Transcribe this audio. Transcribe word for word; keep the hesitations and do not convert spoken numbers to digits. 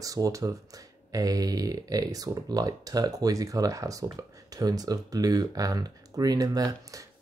Sort of a, a sort of light turquoisey colour, has sort of tones of blue and green in there.